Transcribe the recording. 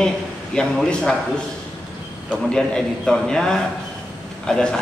Yang nulis 100, kemudian editornya ada.